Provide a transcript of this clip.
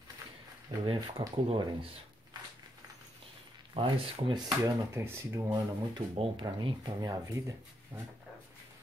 Eu venho ficar com o Lourenço. Mas como esse ano tem sido um ano muito bom para mim, para minha vida, né?